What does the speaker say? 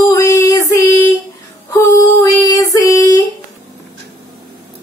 Who is he? Who is he?